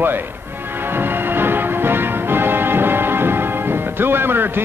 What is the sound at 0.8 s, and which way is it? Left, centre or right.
Music, right.